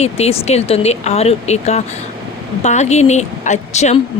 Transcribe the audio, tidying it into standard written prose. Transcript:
తీసుకెళ్తుంది ఆరు. ఇక బాగీని అచ్చం.